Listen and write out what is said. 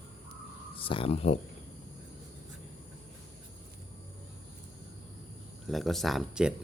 36 แล้วก็ 37